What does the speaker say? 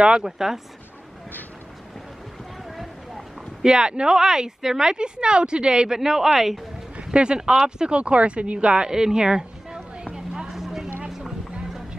Dog with us. Yeah, no ice. There might be snow today, but no ice. There's an obstacle course and you got in here.